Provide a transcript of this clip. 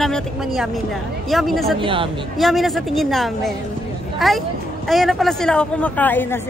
Namin natikman, yummy na. Yummy na sa tingin namin. Ay, ayan na pala sila. O, kumakain na sila.